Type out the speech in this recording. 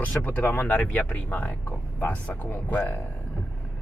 Forse potevamo andare via prima, ecco, basta, comunque.